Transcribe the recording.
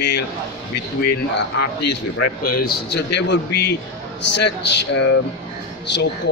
Between artists with rappers. So there will be such so-called.